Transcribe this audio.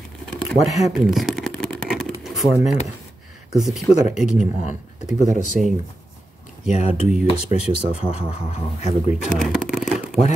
What happens for a man? Because the people that are egging him on, the people that are saying, yeah, do you express yourself, ha ha ha ha, have a great time. What